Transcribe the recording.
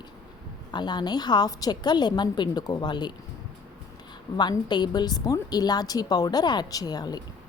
అలానే హాఫ్ చెక్క lemon పిండుకోవాలి. 1 table spoon ఇలాచీ powder add చేయాలి.